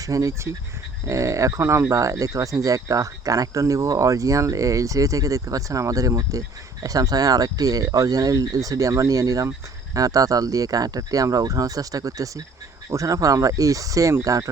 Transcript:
নিচ্ছি। এখন আমরা দেখতে পাচ্ছেন যে একটা কানেক্টর নিব অরিজিনাল এলসিডি থেকে। দেখতে পাচ্ছেন আমাদের এই মুহূর্তে স্যামসাংয়ের আরেকটি অরিজিনাল এলসিডি আমরা নিয়ে নিলাম। তাতাল দিয়ে কানেক্টরটি আমরা উঠানোর চেষ্টা করতেছি। উঠানোর পর আমরা এই সেম কানেক্টর।